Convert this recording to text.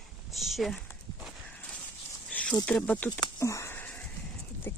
Ще що треба тут? О,